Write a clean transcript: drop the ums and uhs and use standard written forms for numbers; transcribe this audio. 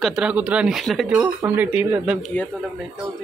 कतरा कुतरा निकला जो हमने टीन ख़त्म किया तो हमने।